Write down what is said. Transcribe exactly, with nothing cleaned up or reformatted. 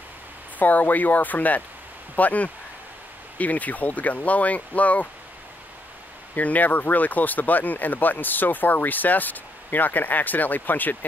Far away you are from that button, even if you hold the gun low, low, you're never really close to the button, and the button's so far recessed, you're not gonna accidentally punch it.